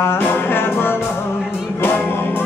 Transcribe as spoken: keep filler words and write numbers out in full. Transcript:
I had my love.